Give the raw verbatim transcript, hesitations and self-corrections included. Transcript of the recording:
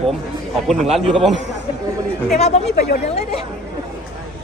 ผมขอบคุณหนึ่งล้านวิวครับผม แต่ว่าบ่มีประโยชน์หยังเลยเด้